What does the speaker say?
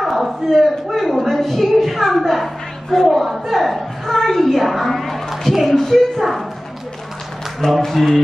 老师为我们清唱的《我的太阳》，请欣赏。林志。